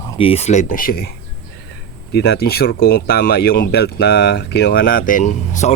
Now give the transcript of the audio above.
Gi-slide na siya eh. Di natin sure kung tama yung belt na kinuha natin. Sa